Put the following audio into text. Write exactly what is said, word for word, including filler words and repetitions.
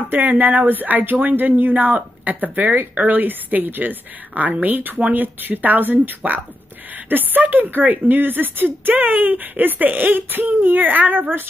There, and then I was I joined in YouNow at the very early stages on May twentieth, two thousand twelve. The second great news is today is the eighteen year anniversary.